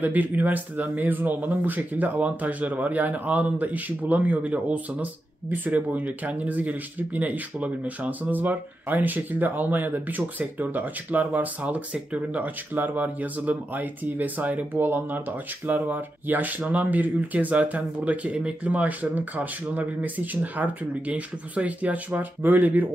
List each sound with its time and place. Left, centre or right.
0.0 s speech: right